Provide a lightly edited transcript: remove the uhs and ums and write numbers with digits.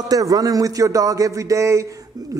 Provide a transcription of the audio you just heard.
Out there running with your dog every day,